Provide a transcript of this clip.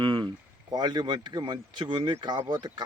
Quality మట్టుకు మంచిగా ఉంది. కాకపోతే.